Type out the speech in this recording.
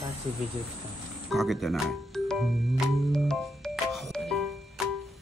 美術館。かけてない。